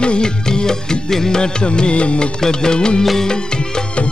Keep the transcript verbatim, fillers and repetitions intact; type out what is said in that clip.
හිටිය දෙන්නට මේ මොකද වුනේ?